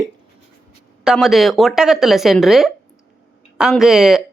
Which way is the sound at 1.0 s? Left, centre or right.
Centre.